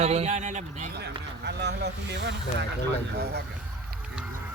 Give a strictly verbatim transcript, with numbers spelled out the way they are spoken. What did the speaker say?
લે, ચાલ.